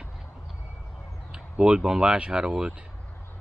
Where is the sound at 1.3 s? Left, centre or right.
Centre.